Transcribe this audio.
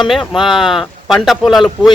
మా పంట పొలాలు పోయి.